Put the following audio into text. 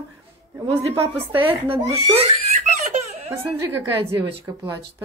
Возле папы стоять над душой. Посмотри, какая девочка плачет.